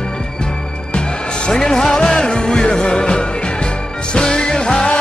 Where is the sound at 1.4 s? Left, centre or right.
Centre.